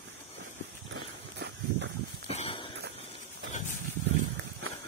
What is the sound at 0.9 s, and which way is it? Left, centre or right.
Horse, right.